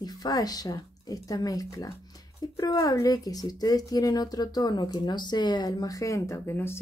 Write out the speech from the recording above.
Y falla esta mezcla. Es probable que si ustedes tienen otro tono que no sea el magenta o que no